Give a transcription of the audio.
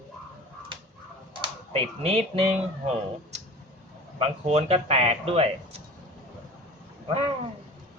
ติดนิดนึงโห บางโคนก็แตกด้วย ว้าว